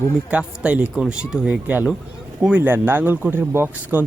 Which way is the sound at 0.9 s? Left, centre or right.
Centre.